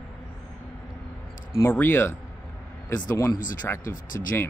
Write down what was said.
Maria is the one who's attractive to James.